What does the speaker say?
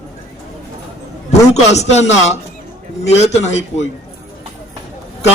भूक असताना मिळत नाही पोळी.